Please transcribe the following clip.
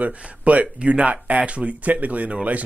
But you're not actually technically in a relationship.